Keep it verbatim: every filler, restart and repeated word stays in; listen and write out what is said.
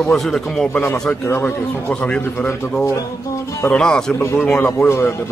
Puedo decir, es como volver a nacer, créame que son cosas bien diferentes todo. Pero nada, siempre tuvimos el apoyo de, de